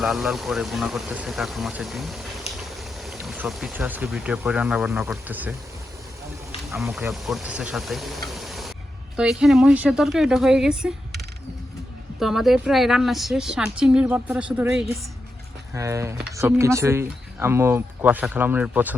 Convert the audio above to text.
লাল লাল করে বোনা করতেছে কাঁকড়া মাছের ডিম। সব কিছু আজকে ভিডিও করে রান্না বান্না করতেছে, আম্মুকে হেল্প করতেছে সাথে। তো এখানে মহিষের তরকারিটা হয়ে গেছে। তো আমাদের প্রায় রান্না শেষ, আর চিংড়ির ভর্তাটা শুধু রয়ে গেছে। হ্যাঁ, সব কিছুই আম্মু কুয়াশা খালামুনির পছন্দ।